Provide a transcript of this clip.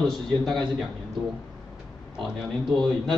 的时间大概是2年多，哦，2年多而已。那。